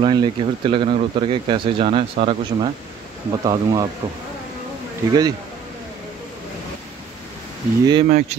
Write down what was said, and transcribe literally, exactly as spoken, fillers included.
Line लेके फिर तिलक नगर उतर के कैसे जाना है सारा कुछ मैं बता दूंगा आपको, ठीक है जी। ये मैं एक्चुअली।